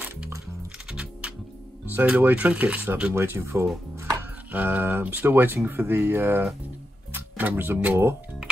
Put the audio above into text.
Sailaway trinkets I've been waiting for. Still waiting for the Memories of More.